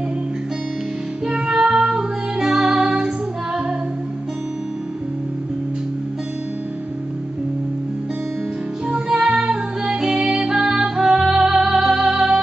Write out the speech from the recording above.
You're holding on to love. You'll never give up hope.